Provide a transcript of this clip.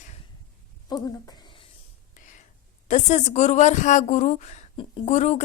बघू नका. तसेच गुरुवार हा गुरु.